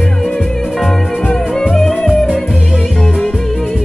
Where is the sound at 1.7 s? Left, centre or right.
Centre.